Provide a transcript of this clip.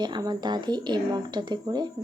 আমার দাদি এই মগটাতে করে।